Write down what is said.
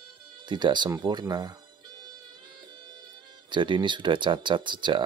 Tidak sempurna. Jadi ini sudah cacat sejak